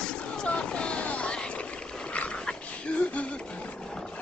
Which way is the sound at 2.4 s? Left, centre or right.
Centre.